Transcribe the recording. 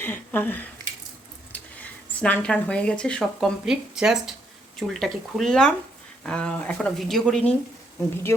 স্নান টান হয়ে গেছে, সব কমপ্লিট। জাস্ট চুলটাকে খুললাম, এখনও ভিডিও করিনি, ভিডিও।